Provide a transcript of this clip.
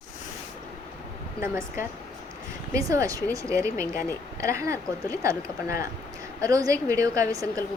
नमस्कार, मी सौ अश्विनी श्रीहरी मेंगाने, राहणार कोतोली, तालुका पन्हाळा. रोज एक व्हिडिओ काव्य संकल्प.